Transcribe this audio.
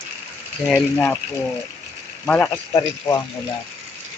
Dahil nga po, malakas pa rin po ang ulan.